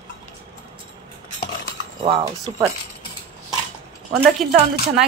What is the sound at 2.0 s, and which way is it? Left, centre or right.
Speech, centre.